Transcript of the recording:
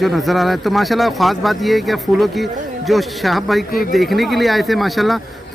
जो नज़र आ रहा है। तो माशाल्लाह ख़ास बात यह है कि फूलों की जो शाह भाई को देखने के लिए आए थे माशाल्लाह।